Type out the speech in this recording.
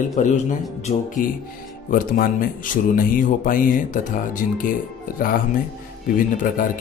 परियोजनाएं जो कि वर्तमान में शुरू नहीं हो पाई हैं तथा जिनके राह में विभिन्न प्रकार।